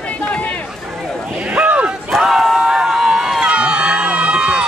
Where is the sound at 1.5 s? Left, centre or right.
Right.